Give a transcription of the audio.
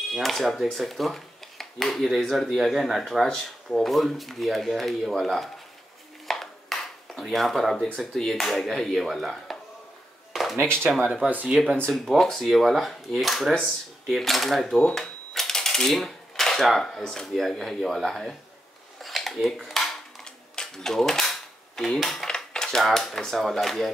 यहाँ से आप देख सकते हो ये इरेजर दिया गया है, नटराज पोबल दिया गया है ये वाला। और यहाँ पर आप देख सकते हो ये दिया गया है ये वाला। नेक्स्ट है हमारे पास ये पेंसिल बॉक्स, ये वाला, एक प्रेस टेप निकला है, 2 3 4 ऐसा दिया गया है, ये वाला है 1 2 3 4 ऐसा वाला दिया।